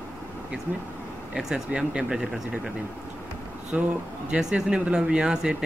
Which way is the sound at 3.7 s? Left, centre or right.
Centre.